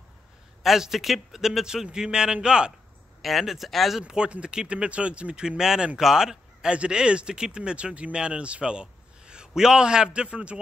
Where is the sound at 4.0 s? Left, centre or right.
Centre.